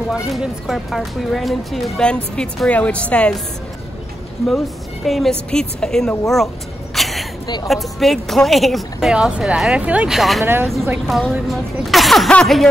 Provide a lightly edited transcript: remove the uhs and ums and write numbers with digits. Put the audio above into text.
Washington Square Park, we ran into Ben's Pizzeria, which says most famous pizza in the world. That's a big claim. They all say that. And I feel like Domino's is like probably the most famous. You're